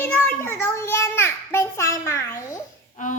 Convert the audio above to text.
ที่เราอยู่โรงเรียนน่ะ เป็นสายไหม อ๋อ